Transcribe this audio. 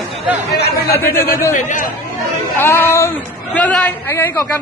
Từ từ. Thưa anh ấy có cảm.